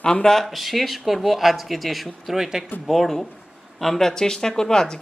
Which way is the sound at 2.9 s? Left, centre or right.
Centre.